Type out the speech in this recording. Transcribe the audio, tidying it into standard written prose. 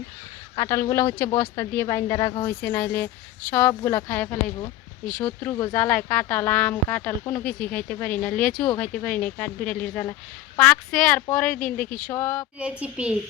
কাঁঠালগুলো হচ্ছে বস্তা দিয়ে বাইন্দা রাখা হয়েছে, নাইলে সবগুলা খাইয়া ফেলাইবো। এই শত্রু গো জ্বালায় কাঁঠাল, আম, কাঁঠাল কোনো কিছুই খাইতে পারি না, লেচুও খাইতে পারি না কাঠবিড়ালির জ্বালায়। পাকছে আর পরের দিন দেখি সব রেসিপি।